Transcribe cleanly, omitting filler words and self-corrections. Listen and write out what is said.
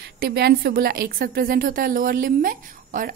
Tibia and fibula एक साथ present होता है लोअर लिम्ब में, और